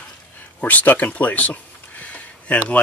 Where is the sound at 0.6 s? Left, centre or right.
Left.